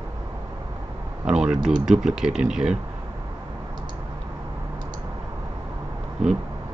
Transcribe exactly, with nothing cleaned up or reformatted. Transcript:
I don't want to do duplicate in here. Oop.